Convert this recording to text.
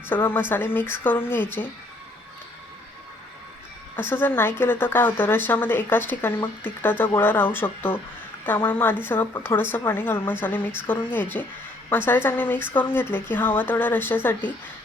सगळं मसाले मिक्स करून घ्यायचे. असं जर नाही केलं तर काय होतं, रश्श्यामध्ये एकाच ठिकाणी मग तिखटाचा गोळा राहू शकतो. त्यामुळे मग आधी सगळं थोडंसं पाणी घालून मसाले मिक्स करून घ्यायचे. मसाले चांगले मिक्स करून घेतले की हवा तेवढ्या रश्श्यासाठी.